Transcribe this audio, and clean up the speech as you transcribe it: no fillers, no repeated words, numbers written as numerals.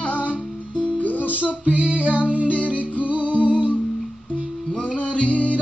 Kesepian diriku menari.